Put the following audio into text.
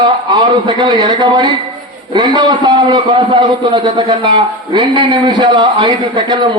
6 సెకండ్లు వెనకబడి రెండవ స్థానంలో కొనసాగుతున్న జత కన్నా 2 నిమిషాల 5 సెకండ్లు.